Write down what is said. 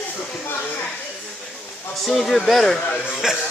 I've seen you do it better.